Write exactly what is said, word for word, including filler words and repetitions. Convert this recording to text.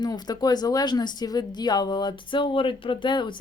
Ну, в такої залежності від дьявола. То це говорить про те, оця